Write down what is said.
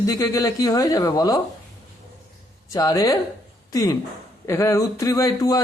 দিকে গেলে কি হয়ে যাবে বলো? 4-এর 3। এখানে √3/2।